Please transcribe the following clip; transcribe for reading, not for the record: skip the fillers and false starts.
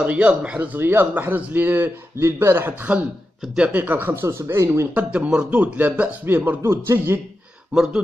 رياض محرز. رياض محرز اللي البارح دخل في الدقيقة 75 وين قدم مردود لا بأس به، مردود جيد، مردود.